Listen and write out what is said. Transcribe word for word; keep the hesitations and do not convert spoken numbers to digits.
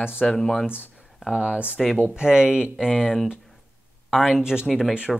Seven months, uh, stable pay, and I just need to make sure.